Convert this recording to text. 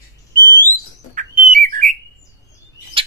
(no speech)